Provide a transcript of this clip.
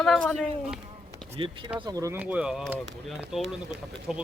하나만 해. 이게 피라서 그러는 거야. 머리 안에 떠오르는 거 다 뱉어버.